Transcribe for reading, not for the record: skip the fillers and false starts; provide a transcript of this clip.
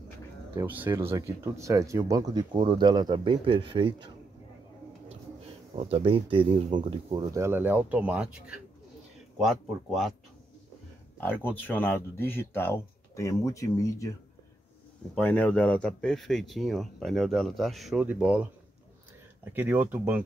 Tem os selos aqui tudo certinho. O banco de couro dela tá bem perfeito. Ó, tá bem inteirinho os bancos de couro dela. Ela é automática, 4x4, ar-condicionado digital, tem multimídia. O painel dela tá perfeitinho, ó. O painel dela tá show de bola. Aquele outro banco.